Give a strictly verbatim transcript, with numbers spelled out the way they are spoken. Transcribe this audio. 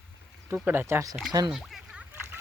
ટુકડા ચારસો છન્નું.